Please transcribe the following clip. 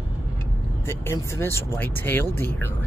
The infamous white-tailed deer.